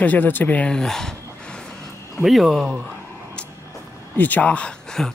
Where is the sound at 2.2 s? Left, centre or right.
Centre.